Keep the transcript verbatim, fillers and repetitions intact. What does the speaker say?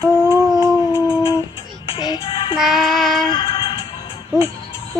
U Ma.